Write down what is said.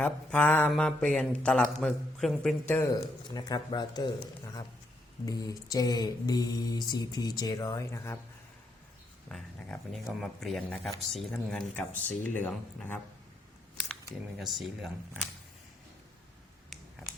ครับพามาเปลี่ยนตลับหมึกเครื่องปรินเตอร์นะครับ Brother นะครับ DJ DCP J100นะครับ มานะครับวันนี้ก็มาเปลี่ยนนะครับ สีน้ำเงินกับสีเหลืองนะครับ สีน้ำเงินกับสีเหลืองนะครับ